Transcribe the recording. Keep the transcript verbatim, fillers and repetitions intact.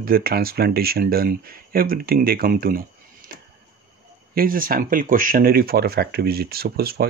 The transplantation done, everything they come to know. Here is a sample questionnaire for a factory visit. Suppose for